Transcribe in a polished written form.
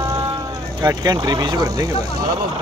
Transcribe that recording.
काट के entry fees भर देंगे भाई।